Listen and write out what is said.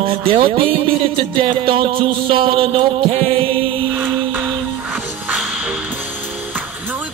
They'll be beaten to death on Tucson and okay.